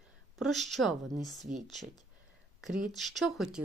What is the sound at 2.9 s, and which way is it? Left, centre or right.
Speech, centre.